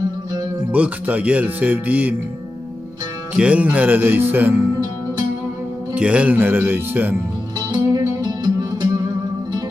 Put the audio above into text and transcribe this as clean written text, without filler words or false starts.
Bık da gel sevdiğim, gel neredeysen, gel neredeysen.